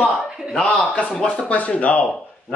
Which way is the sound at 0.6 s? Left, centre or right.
Left.